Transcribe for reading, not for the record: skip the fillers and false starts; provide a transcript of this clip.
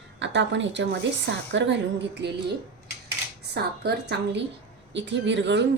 आता आपण ह्याच्यामध्ये साखर घालून घेतलेली आहे. साखर चांगली इथे विरघळून.